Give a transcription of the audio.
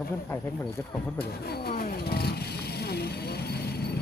เพิ่นขายแพงบ่ได้เจ้าของเพิ่นบ่ได้